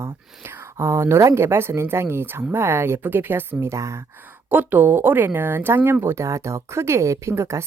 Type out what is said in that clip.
노란 개발 선인장이 정말 예쁘게 피었습니다. 꽃도 올해는 작년보다 더 크게 핀 것 같습니다.